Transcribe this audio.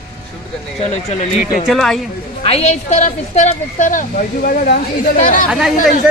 Shoot करने। चलो चलो, लेट। ठीक है, चलो आइए। आइए इस तरफ, इस तरफ, इस तरफ। इस तरफ। आना इधर, इधर।